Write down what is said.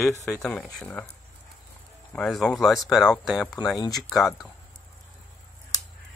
Perfeitamente, né? Mas vamos lá esperar o tempo, né, indicado.